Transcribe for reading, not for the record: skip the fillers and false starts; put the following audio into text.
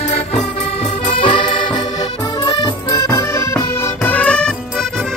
(no speech)